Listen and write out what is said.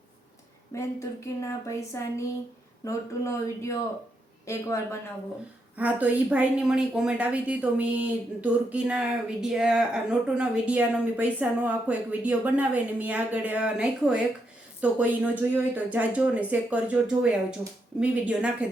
બેન, તુર્કીના પૈસાની નોટોનો વિડીયો એકવાર બનાવો. હા, તો એ ભાઈની મણી કોમેન્ટ આવી હતી, તો મેં તુર્કીના વિડીયા નોટોના વિડીયાનો મેં પૈસાનો આખો એક વિડીયો બનાવે ને મેં આગળ નાખ્યો એક, તો કોઈ ન જોયો હોય તો જાજો ને ચેક કરજો, જોવે આવજો. મેં વિડીયો નાખી.